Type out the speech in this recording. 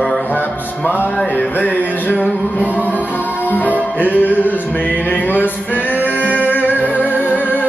Perhaps my evasion is meaningless fear.